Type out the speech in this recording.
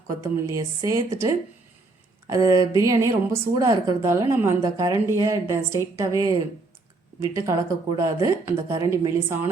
கொத்தமல்லியை சேர்த்துட்டு, அது பிரியாணி ரொம்ப சூடாக இருக்கிறதால நம்ம அந்த கரண்டியை ஸ்ட்ரெயிட்டாகவே விட்டு கலக்கக்கூடாது. அந்த கரண்டி மெலிசான.